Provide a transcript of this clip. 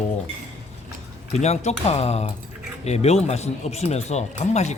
그냥 쪽파의 매운맛은 없으면서 단맛이.